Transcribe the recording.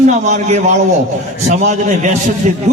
માર્ગે વાળવો, સમાજને વ્યસનથી દૂર.